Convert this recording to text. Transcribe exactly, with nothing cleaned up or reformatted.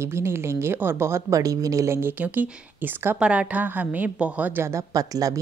भी नहीं लेंगे और बहुत बड़ी भी नहीं लेंगे, क्योंकि इसका पराठा हमें बहुत ज़्यादा पतला भी।